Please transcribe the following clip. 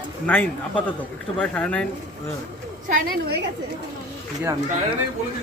9 আপাতত, একটু পরে 9:30। 9:30 হয়ে গেছে। ঠিক আছে, আমি।